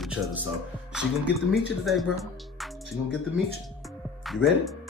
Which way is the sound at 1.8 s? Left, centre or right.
Centre.